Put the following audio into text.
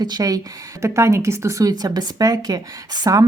Речей, питань, які стосуються безпеки, саме.